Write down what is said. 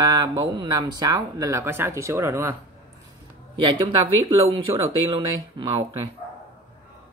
3, 4, 5, 6. Đây là có 6 chữ số rồi đúng không? Giờ chúng ta viết luôn số đầu tiên luôn đi. 1 này.